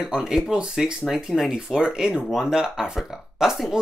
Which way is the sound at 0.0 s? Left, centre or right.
Centre.